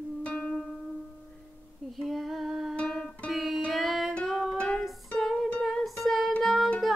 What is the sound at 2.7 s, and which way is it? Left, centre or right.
Music, centre.